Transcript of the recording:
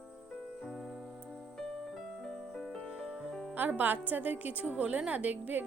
আর বাচ্চাদের কিছু হলে না দেখবে।